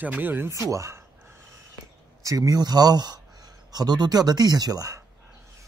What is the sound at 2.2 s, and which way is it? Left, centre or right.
Speech, right.